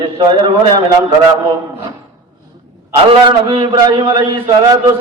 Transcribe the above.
নিশ্চয় এর পরে আমি নামটা রাখবো। আল্লাহর নবী ইব্রাহিম আলাইহিস সালাতু।